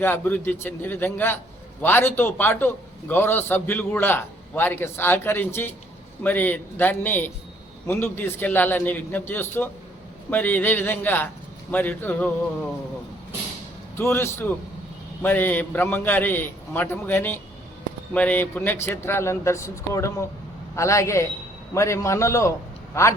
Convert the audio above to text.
అభివృద్ధి చెందే విధంగా వారితో పాటు గౌరవ సభ్యులు కూడా వారికి సహకరించి మరి దాన్ని ముందుకు తీసుకెళ్లాలని విజ్ఞప్తి చేస్తూ, మరి ఇదే విధంగా మరి టూరిస్టు మరి బ్రహ్మంగారి మఠం కానీ మరి పుణ్యక్షేత్రాలను దర్శించుకోవడము, అలాగే మరి మనలో.